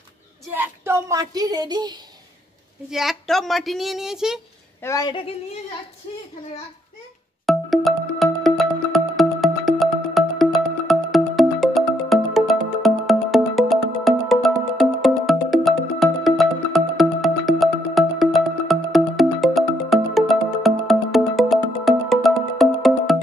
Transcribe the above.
যে এক টব মাটি রেডি, এই যে এক টব মাটি নিয়ে নিয়েছি। এবার এটাকে নিয়ে যাচ্ছি এখানে রাখতে।